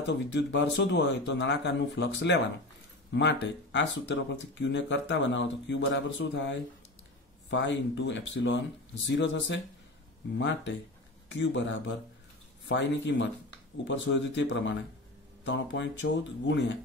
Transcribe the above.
તો વિદ્યુત ભાર શોધવો હોય તો નળાકારનું ફ્લક્સ લેવાનું. માટે આ સૂત્ર પરથી ક્યુને કર્તા બનાવો તો ક્યુ બરાબર શું થાય? Phi into epsilon zero થશે. માટે ક્યુ બરાબર ફાઈની કિંમત ઉપર શોધ્યું તે પ્રમાણે 3.14 ગુણ્યા.